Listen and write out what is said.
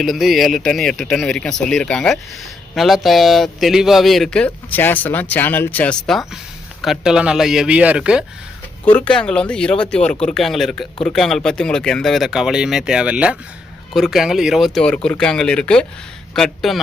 7 ton 8 ton வரைக்கும் சொல்லியிருக்காங்க. நல்லா தெளிவாகவே இருக்குது. சேஸ் எல்லாம் சேனல் சேஸ் தான். கட்டெல்லாம் நல்லா ஹெவியாக இருக்குது. குறுக்காங்கல் வந்து 21 குறுக்காங்கல் இருக்குது. குறுக்காங்கல் பற்றி உங்களுக்கு எந்த வித கவலையுமே தேவையில்லை. குறுக்காங்கல் 21 குறுக்காங்கல் இருக்குது. கட்டும்.